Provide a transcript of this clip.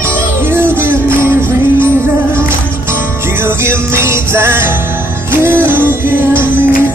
You give me reason. You give me time. You give me.